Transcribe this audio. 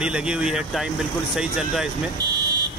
लगी हुई है, टाइम बिल्कुल सही चल रहा है इसमें।